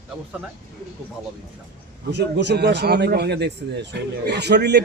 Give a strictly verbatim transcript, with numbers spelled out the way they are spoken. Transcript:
ব্যবস্থা নেয়, খুব ভালো হবে ইনশাআল্লাহ। গোসল গোসল করার সময় নাকি অনেকে দেখছে যে শরীরে শরীরে।